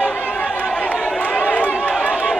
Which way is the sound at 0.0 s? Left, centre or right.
Left.